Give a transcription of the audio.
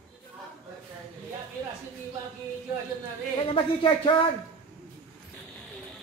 Iyâ, pira sini bagi jajan tadi? Kayaknya bagi jajan.